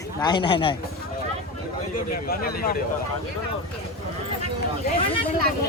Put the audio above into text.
नाही नाही नाही.